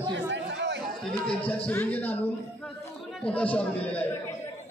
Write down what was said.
त्यांनी त्यांच्या शिरंजन आणून मोठा शॉक दिलेला आहे.